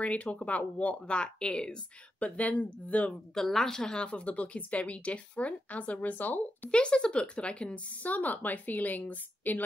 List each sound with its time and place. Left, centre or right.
0.0 s a woman's voice: left
2.2 s a woman's voice: left
3.3 s speech: centre
4.0 s a woman's voice: left
6.7 s a woman's voice: left
8.1 s speech: left